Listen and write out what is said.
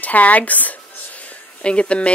Tags and get them made.